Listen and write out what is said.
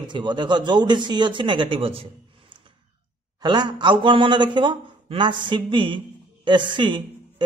ଥିବ। ଦେଖ, ଯୋଉଠି ସି ଅଛି ନେଗେଟିଭ ଅଛି। ହେଲା, ଆଉ କ'ଣ ମନେ ରଖିବ ନା CB AC।